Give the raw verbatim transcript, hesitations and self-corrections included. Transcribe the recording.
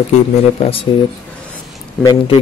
कि मेरे पास है एक मैग्नेटिक।